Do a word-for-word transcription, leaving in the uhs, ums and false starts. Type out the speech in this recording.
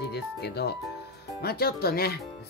ですけど、まあちょっとね。